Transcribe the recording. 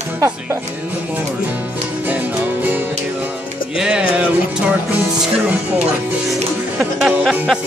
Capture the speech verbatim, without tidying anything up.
First thing in the morning and all day long. Yeah, we torque 'em, screw 'em, forge 'em, weld 'em.